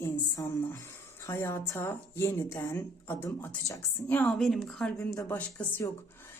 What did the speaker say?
İnsanla hayata yeniden adım atacaksın. Ya benim kalbimde başkası yok.